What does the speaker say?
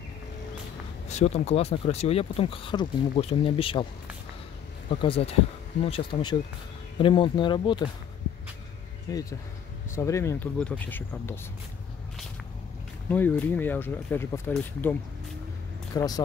Все там классно, красиво. Я потом хожу к нему в гости, он мне обещал показать. Ну, сейчас там еще ремонтные работы. Видите, со временем тут будет вообще шикардос. Ну и у Ирины, я уже опять же повторюсь, дом красавец.